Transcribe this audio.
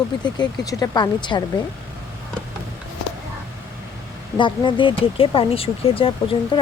Copy থেকে কিছুটা পানি ছাড়বে। ঢাকনা দিয়ে ঢেকে পানি শুকিয়ে যাওয়া পর্যন্ত।